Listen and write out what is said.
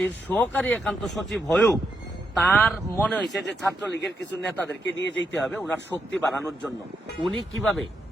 সহকারী একান্ত সচিব হয়েও তার মনে হয়েছে যে ছাত্রলীগের কিছু নেতাদেরকে নিয়ে যেতে হবে ওনার শক্তি বাড়ানোর জন্য। উনি কিভাবে?